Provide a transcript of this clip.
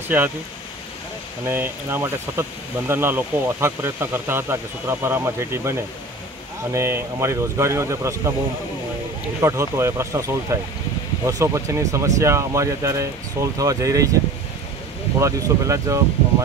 સમસ્યા હતી અને એના માટે સતત બંદરના લોકો અથાગ પ્રયત્ન કરતા હતા કે સુત્રાપાડામાં જેટી બને અને અમારી રોજગારીનો જે પ્રશ્ન બહુ વિકટ હતો એ પ્રશ્ન સોલ્વ થાય. વર્ષો પછીની સમસ્યા અમારી અત્યારે સોલ્વ થવા જઈ રહી છે. થોડા દિવસો પહેલાં જ.